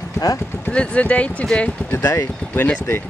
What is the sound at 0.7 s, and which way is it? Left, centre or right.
Speech, left.